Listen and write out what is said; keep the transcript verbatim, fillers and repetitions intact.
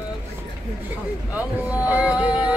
الله.